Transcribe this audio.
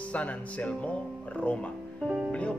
San Anselmo, Roma. Beliau